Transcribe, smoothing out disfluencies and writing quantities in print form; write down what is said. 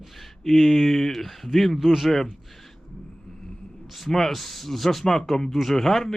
І він дуже за смаком дуже гарний.